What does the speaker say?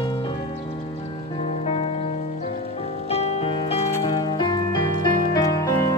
(no speech)